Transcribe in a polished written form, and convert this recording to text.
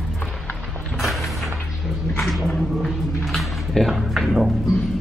Ja, genau.